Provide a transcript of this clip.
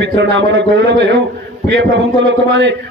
ପବିତ୍ର ନାମର ଗୌରବ ହେଉ। ପ୍ରିୟ ପ୍ରଭୁଙ୍କ ଲୋକମାନେ।